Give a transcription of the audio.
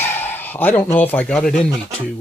I don't know if I got it in me to